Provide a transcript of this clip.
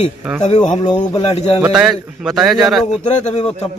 तभी वो हम लोगों पर लाठी चलाने बताया जा रहा। लोग उतरे तभी वो।